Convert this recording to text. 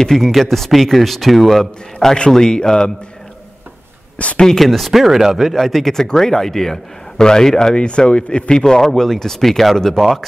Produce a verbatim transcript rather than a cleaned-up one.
If you can get the speakers to uh, actually um, speak in the spirit of it, I think it's a great idea, right? I mean, so if, if people are willing to speak out of the box,